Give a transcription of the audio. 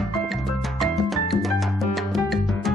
(no speech)